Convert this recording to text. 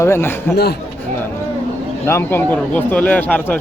হবে না। না। না না, দাম কম করুন। গোস্ত হলে 650।